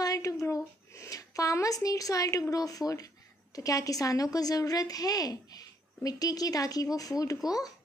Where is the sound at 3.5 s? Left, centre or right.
Left.